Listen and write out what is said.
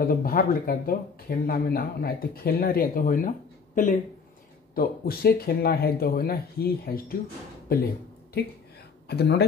ᱫᱚ ᱵᱷᱟᱨᱵ ᱞᱮᱠᱟ ᱫᱚ ᱠᱷᱮᱞᱱᱟ ᱢᱮᱱᱟᱜᱼᱟ, ᱚᱱᱟ ᱤᱭᱟᱹᱛᱮ ᱠᱷᱮᱞᱱᱟ ᱨᱮᱭᱟᱜ ᱫᱚ ᱦᱩᱭᱱᱟ ᱯᱞᱮ᱾ ᱛᱚ ᱩᱥᱮ ᱠᱷᱮᱞᱱᱟ ᱦᱮ ᱫᱚ ᱦᱩᱭᱱᱟ he has to play, ᱴᱷᱤᱠ᱾ ᱟᱫᱚ ᱱᱚᱰᱮ।